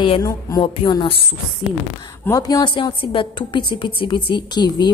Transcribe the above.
Dèyè nou, mòpyon nan sousi nou. Mòpyon an se yon ti bèt tou piti, piti, piti ki viv.